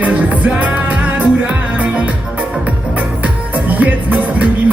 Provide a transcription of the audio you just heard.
Za górami. Jedno z drugim.